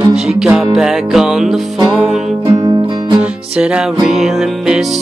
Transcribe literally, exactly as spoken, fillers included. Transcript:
She got back on the phone, said I really miss.